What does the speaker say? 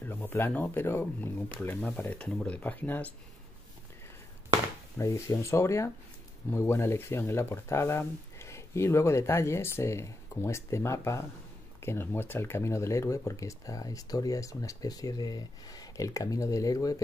Lomo plano, pero ningún problema para este número de páginas. Una edición sobria, muy buena elección en la portada. Y luego detalles como este mapa que nos muestra el camino del héroe, porque esta historia es una especie de el camino del héroe.